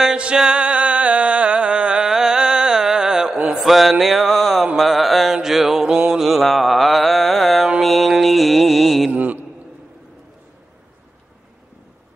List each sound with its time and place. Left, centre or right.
0.0 s music: centre
3.5 s mantra: centre
9.1 s a sound: right